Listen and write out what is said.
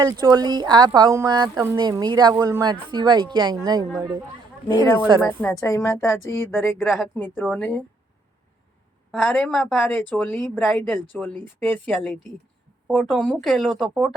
ચોલી આ ભાવમાં તમને મીરા વોલમાર્ટ સિવાય ક્યાંય નહીં મળે. મીરા વોલમાર્ટના જય માતાજી દરેક ગ્રાહક મિત્રોને. ભારેમાં ભારે choli, bridal choli speciality. Photo મૂકેલો તો ફોટા.